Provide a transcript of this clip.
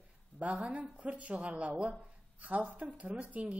Бағаның күрт жоғарылауы халықтың тұрмыс деңгейін.